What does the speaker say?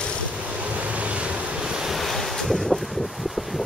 (no speech)